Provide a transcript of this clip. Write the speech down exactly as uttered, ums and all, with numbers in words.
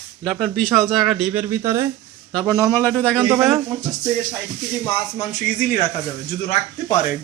এটা আপনার বিশাল জায়গা ডিপের ভিতরে। তারপর নর্মাল একটু দেখান তো ভাইয়া। পঞ্চাশ থেকে ষাট কেজি মাছ মাংস ইজিলি রাখা যাবে, যদি রাখতে পারে।